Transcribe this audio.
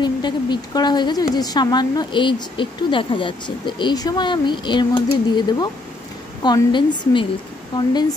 ক্রিমটাকে bit করা হয়ে গেছে, ওই যে সামান্য এজ একটু দেখা যাচ্ছে। তো এই সময় আমি এর মধ্যে দিয়ে দেবো condense milk. Condense.